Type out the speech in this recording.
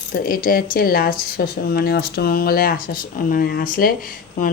তো এটা হচ্ছে লাস্ট মানে অষ্টমঙ্গলায় আসা, মানে আসলে তোমার।